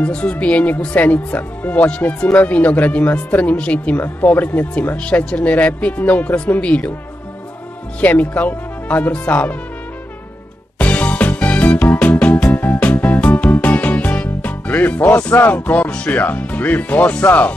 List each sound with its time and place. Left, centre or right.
0.0 s speech: centre
8.0 s speech: left
10.8 s music: centre
15.4 s speech: centre